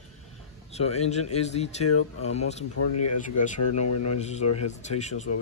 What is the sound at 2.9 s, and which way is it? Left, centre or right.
Speech, left.